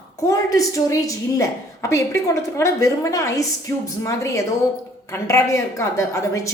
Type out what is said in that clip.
Gold storage இல்லை. அப்போ எப்படி கொண்டு வந்துருக்காங்கன்னா, வெறுமனே ஐஸ் க்யூப்ஸ் மாதிரி ஏதோ கன்றாவியாக இருக்குது, அதை வச்சு.